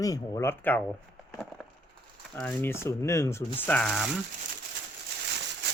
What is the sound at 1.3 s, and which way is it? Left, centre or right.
Wood, centre.